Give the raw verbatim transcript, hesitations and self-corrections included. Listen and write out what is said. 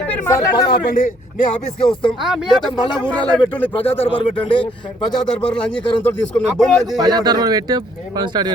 Sir, పని ఆపండి, మీ ఆఫీస్కే వస్తాం. లేకపోతే మళ్ళా ఊర్లలో పెట్టండి, ప్రజా దర్బార్ పెట్టండి. ప్రజా దర్బార్లో అంగీకారంతో తీసుకున్న భూములు ప్రజా దర్బార్ పెట్టి పని స్టార్ట్.